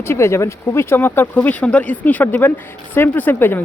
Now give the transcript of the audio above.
পেয়ে যাবেন, খুবই চমৎকার, খুবই সুন্দর। স্ক্রিনশট দিবেন, same to same পেয়ে যাবেন।